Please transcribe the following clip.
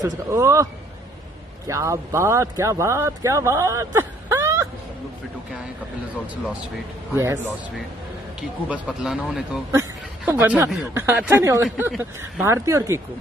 ओह क्या बात, क्या बात, क्या बात। सब लोग फिट होके आए हैं। Kapil has also lost weight. Yes. Lost weight. Kiku बस पतला ना होने तो अच्छा नहीं होगा। अच्छा नहीं होगा। भारती और कीकू।